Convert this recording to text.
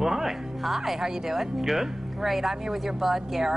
Well, hi. Hi, how are you doing? Good. Great. I'm here with your bud, Gary.